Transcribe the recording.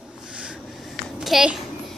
Okay.